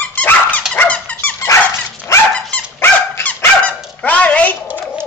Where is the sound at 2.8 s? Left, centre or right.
Left.